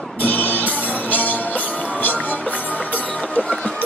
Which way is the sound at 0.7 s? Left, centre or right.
Left.